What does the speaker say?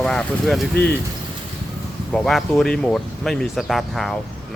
ว่าเพื่อนๆพี่ๆบอกว่าตัวรีโมทไม่มีสตาร์ทเท้า